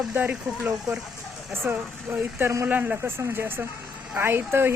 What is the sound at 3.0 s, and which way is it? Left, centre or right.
Speech, right.